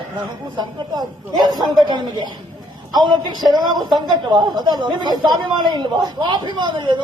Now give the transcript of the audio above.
ನನಗೂ ಸಂಕಟ ಆಗ್ತದೆ. ಏನು ಸಂಕಟ ನಿಮಗೆ? ಅವನೊಟ್ಟಿಗೆ ಶರಣಾಗೋ ಸಂಕಟವಾ? ಅದಲ್ಲ. ನಿಮಗೆ ಸ್ವಾಭಿಮಾನ ಇಲ್ವಾ? ಸ್ವಾಭಿಮಾನ ಏನು?